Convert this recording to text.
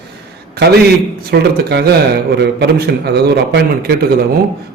கதை சொல்கிறதுக்காக ஒரு பர்மிஷன், அதாவது ஒரு அப்பாயின்மெண்ட் கேட்டிருக்கதாகவும்.